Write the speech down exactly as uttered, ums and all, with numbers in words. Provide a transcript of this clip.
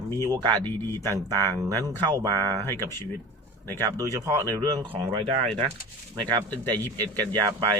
มีโอกาสดีๆ ต่างๆ นั้นเข้ามาให้กับชีวิตนะครับ โดยเฉพาะในเรื่องของรายได้นะนะครับ ตั้งแต่ ยี่สิบเอ็ด กันยาไป